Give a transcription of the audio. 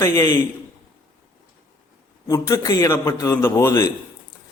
முற்றுகையிடப்பட்டிருந்த போது.